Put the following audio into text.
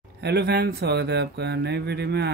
Hello friends, स्वागत है आपका नए वीडियो में।